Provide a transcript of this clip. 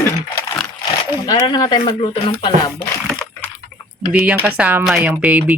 Mag-aral na nga tayo magluto ng palabok. Hindi yan kasama yung baby.